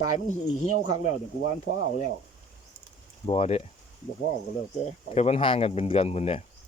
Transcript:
ปลายมันเหี่ยวคักแล้วเนี่ยกูว่ามันพอเอาแล้ว บ่เด้ บ่พอเอาก็แล้วแต่ แต่มันห่างกันเป็นเดือนพุ่นเนี่ย